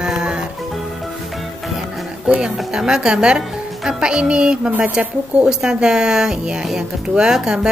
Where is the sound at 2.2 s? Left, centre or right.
Right.